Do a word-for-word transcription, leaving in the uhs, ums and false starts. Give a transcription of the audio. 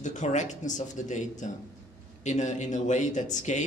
The correctness of the data in a, in a way that scales.